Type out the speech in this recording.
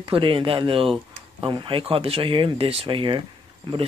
Put it in that little, how you call this right here? This right here. I'm gonna